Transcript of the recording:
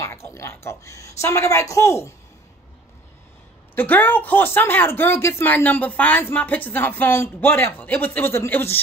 how it go. You know how it go. So I'm like, all right, cool. The girl calls, somehow the girl gets my number, finds my pictures on her phone, whatever. It was a